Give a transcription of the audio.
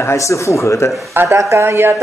还是复合的？ Adakah ia?